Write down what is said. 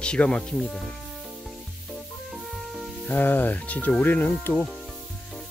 기가 막힙니다. 아, 진짜 올해는 또.